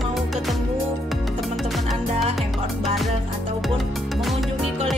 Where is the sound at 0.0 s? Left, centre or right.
Centre.